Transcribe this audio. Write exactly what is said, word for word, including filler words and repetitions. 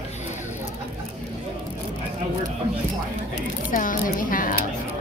So then we have